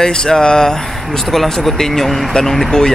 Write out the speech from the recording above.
Guys, gusto ko lang sagutin yung tanong ni Kuya.